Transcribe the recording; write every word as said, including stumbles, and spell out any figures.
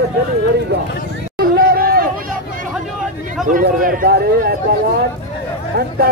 ڇڏي غريب آ. زرداري ۽ پهلوان.